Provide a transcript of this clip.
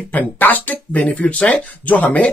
Fantastic benefits हैं जो हमें।